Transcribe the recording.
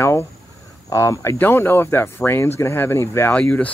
I don't know if that frame's going to have any value to